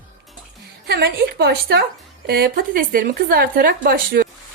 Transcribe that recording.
Hemen ilk başta patateslerimi kızartarak başlıyorum.